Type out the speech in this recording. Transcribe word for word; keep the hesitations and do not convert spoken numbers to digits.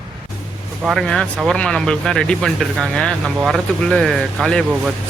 இப்போ பாருங்கள், சவர்மா நம்மளுக்கு தான் ரெடி பண்ணிட்டு இருக்காங்க. நம்ம வர்றதுக்குள்ளே காலியாக போக பார்த்துச்சு.